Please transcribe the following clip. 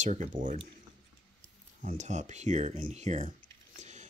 Circuit board on top here and here.